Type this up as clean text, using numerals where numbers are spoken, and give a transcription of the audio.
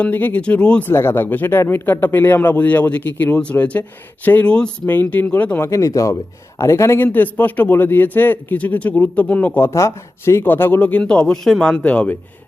দিকে কিছু রুলস লেখা থাকবে, সেটা অ্যাডমিট কার্ডটা পেলে আমরা বুঝে যাবো যে কী কী রুলস রয়েছে। সেই রুলস মেনটেন করে তোমাকে নিতে হবে। আর এখানে কিন্তু স্পষ্ট বলে দিয়েছে কিছু কিছু গুরুত্বপূর্ণ কথা, সেই কথাগুলো কিন্তু অবশ্যই মানতে হবে।